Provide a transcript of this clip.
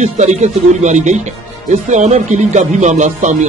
जिस तरीके से गोली मारी गई है, इससे ऑनर किलिंग का भी मामला सामने।